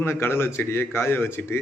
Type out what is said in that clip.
கடலை செடியை காய வச்சுட்டு.